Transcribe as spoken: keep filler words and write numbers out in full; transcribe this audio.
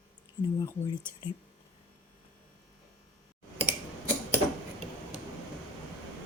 Ginawa ko ulit sa ref.